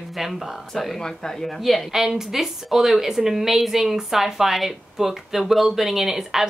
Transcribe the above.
November. Something like that, yeah. Yeah, and this, although it's an amazing sci-fi book, the world building in it is